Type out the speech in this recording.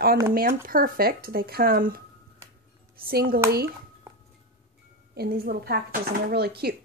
On the MamPerfect, they come singly in these little packages, and they're really cute.